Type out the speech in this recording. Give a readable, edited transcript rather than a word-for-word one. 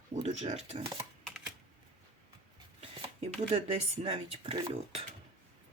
Будуть жертви. І буде десь навіть прильот.